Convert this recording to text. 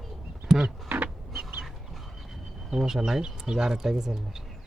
হ্যাঁ, সমস্যা নাই, এই যে আরেকটা গেছে।